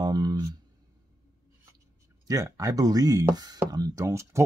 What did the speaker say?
Yeah, I believe, don't quote